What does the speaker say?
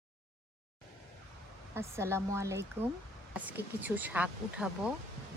আসসালামু আলাইকুম। আজকে কিছু শাক উঠাবো।